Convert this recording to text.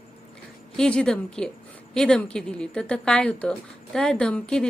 ही जी धमकी आहे, ही धमकी दिली तर काय होतं? तर धमकी.